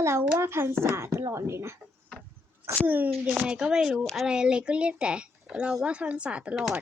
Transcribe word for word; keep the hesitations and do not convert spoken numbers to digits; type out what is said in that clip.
เราว่าพรรษาตลอดเลยนะ คือยังไงก็ไม่รู้อะไรอะไรก็เรียกแต่เราว่าพรรษาตลอด